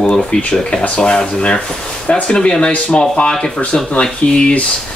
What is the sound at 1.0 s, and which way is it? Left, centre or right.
Speech, left.